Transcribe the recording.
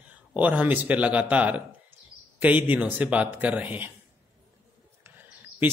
और हम इस पर लगातार कई दिनों से बात कर रहे हैं।